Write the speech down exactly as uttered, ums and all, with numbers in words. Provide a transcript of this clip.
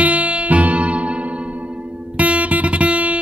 (no speech)